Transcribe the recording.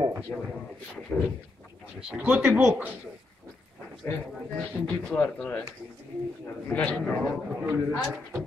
Tko ti bog? Mislim, ti tvar, torej. Ne.